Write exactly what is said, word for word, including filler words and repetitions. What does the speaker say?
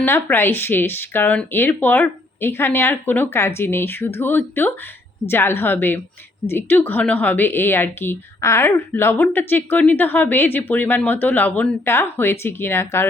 রান্না প্রায় শেষ, কারণ এরপর এখানে আর কোনো কাজই নেই, শুধু একটু জাল হবে, একটু ঘন হবে এই আর কি। আর লবণটা চেক করে নিতে হবে যে পরিমাণ মতো লবণটা হয়েছে কি না, কারণ।